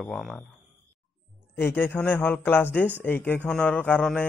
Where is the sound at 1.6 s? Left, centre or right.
Left.